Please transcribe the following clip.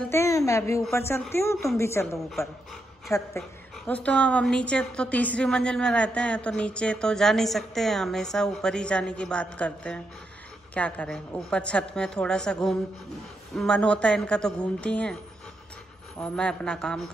चलते हैं, मैं भी ऊपर चलती हूँ, तुम भी चलो ऊपर छत पे। दोस्तों अब हम नीचे तो तीसरी मंजिल में रहते हैं, तो नीचे तो जा नहीं सकते हैं, हमेशा ऊपर ही जाने की बात करते हैं। क्या करें, ऊपर छत में थोड़ा सा घूम मन होता है इनका तो घूमती हैं, और मैं अपना काम।